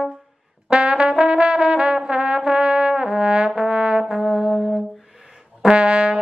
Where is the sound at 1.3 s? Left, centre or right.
Centre.